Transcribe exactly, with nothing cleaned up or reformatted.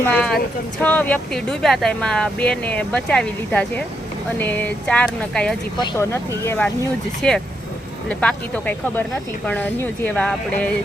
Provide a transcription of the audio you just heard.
માં છ વ્યક્તિ ડૂબ્યા હતા, એમાં બેને બચાવી લીધા છે અને ચારને કાંઈ હજી પતો નથી એવા ન્યૂઝ છે. એટલે પાકી તો કાંઈ ખબર નથી, પણ ન્યૂઝ એવા આપણે.